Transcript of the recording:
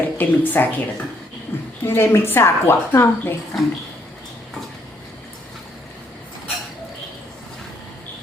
പുരട്ടി മിക്സ് ആക്കി എടുക്കണം. ഇത് മിക്സ് ആക്കുക. ദേ കണ്ടോ.